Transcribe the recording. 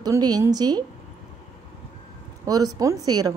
துண்டு இஞ்சி, ஒரு ஸ்பூன் சீரகம்.